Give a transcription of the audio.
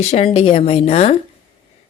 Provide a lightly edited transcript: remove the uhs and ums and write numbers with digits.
అండి ఏమైనా.